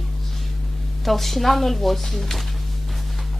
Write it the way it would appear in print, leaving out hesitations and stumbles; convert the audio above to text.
Толщина 0,8.